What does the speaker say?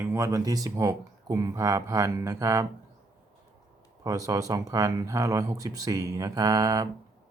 งวดวันที่ 16 กุมภาพันธ์นะครับ พ.ศ. 2564 นะครับ